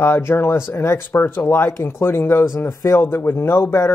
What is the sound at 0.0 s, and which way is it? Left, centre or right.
Speech, left.